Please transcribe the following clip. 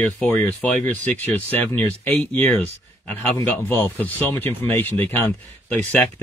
Years, 4 years, 5 years, 6 years, 7 years, 8 years, and haven't got involved because so much information they can't dissect.